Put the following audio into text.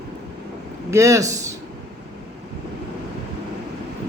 Gas.